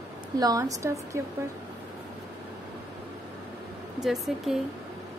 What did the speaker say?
Lawn stuff के ऊपर, जैसे कि।